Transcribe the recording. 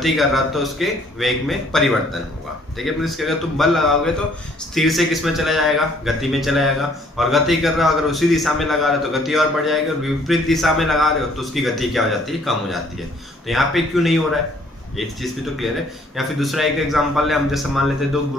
गति कर रहा तो उसके वेग में परिवर्तन होगा। ठीक है, इसके अगर तुम बल लगाओगे तो स्थिर से किस में चला जाएगा, गति में चला जाएगा, और गति कर रहा हो अगर उसी दिशा में लगा रहे हो तो गति और बढ़ जाएगी, और विपरीत दिशा में लगा रहे हो तो उसकी गति क्या हो जाती है, कम हो जाती है। तो यहाँ पे क्यों नहीं हो रहा है, एक चीज भी तो क्लियर है। या फिर दूसरा एक एग्जाम्पल है, हम जैसे मान लेते हैं दो